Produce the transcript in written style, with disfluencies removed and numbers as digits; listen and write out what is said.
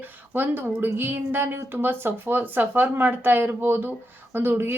ಒಂದು ಹುಡುಗಿಯಿಂದ ನೀವು ತುಂಬ ಸಫರ್ ಮಾಡ್ತಾ ಇರ್ಬೋದು. ಒಂದು ಹುಡುಗಿ.